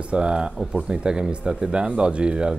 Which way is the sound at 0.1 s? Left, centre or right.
Right.